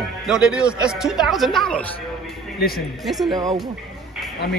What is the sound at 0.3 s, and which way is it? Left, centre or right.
A man's voice, centre.